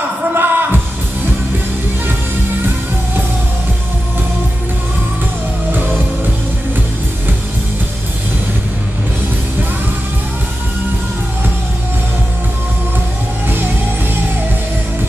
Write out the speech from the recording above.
From my